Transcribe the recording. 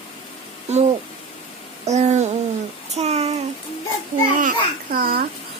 มุ ชา และขอ